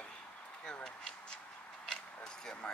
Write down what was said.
Here, let's get my